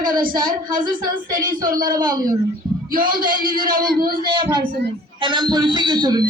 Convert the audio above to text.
Arkadaşlar, hazırsanız seri sorulara bağlıyorum. Yolda 50 lira buldunuz, ne yaparsınız? Hemen polise götürürüm.